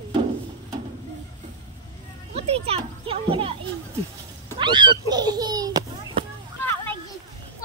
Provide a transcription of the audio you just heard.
Lagi.